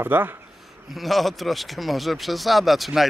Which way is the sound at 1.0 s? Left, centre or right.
Centre.